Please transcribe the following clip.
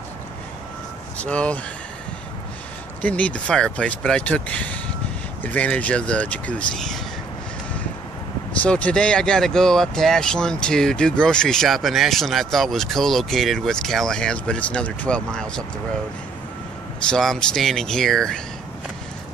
So, didn't need the fireplace, but I took advantage of the jacuzzi. So today I got to go up to Ashland to do grocery shopping. Ashland I thought was co-located with Callahan's, but it's another 12 miles up the road. So I'm standing here.